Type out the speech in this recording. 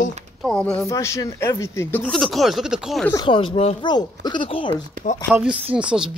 Come on, man. Fashion, everything. Look at the cars. Look at the cars. Look at the cars, bro. Bro, look at the cars. Have you seen such